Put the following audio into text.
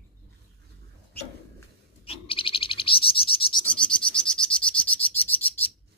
(no speech)